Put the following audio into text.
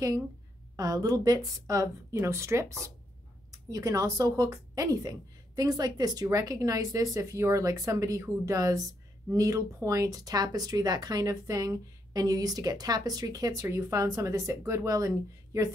Little bits of, you know, strips. You can also hook anything. Things like this. Do you recognize this if you're like somebody who does needlepoint, tapestry, that kind of thing, and you used to get tapestry kits, or you found some of this at Goodwill and you're